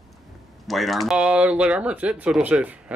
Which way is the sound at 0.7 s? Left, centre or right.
Centre.